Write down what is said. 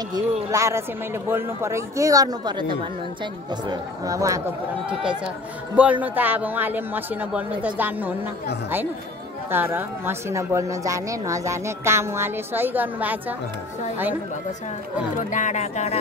घिउ लाएर चाहिँ मैले बोल्नु पर्यो कि के गर्नु पर्यो त भन्नुहुन्छ नि। त्यस्तो उहाँको कुरा पनि ठिकै छ। बोल्नु त अब उहाँले मसिनो बोल्नु त जान्नुहुन्न होइन, तर मसिनो बोल्नु जाने नजाने काम उहाँले सही गर्नुभएको छ होइन। यत्रो डाँडा काँडा।